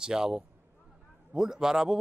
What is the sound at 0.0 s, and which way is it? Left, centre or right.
A man's voice, centre.